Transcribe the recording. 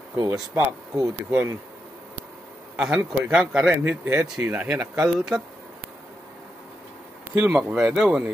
Khu spark khu ti khuan a han khawih khan current hi he chhinah hian a kal tlat. Thil mak ve deuh a ni.